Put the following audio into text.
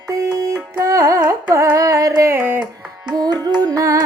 காப்பாரே. குருநா.